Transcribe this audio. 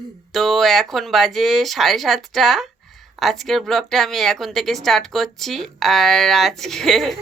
তো এখন বাজে 7:30। আজকের ব্লগটা আমি এখন থেকে স্টার্ট করছি। আর আজকে।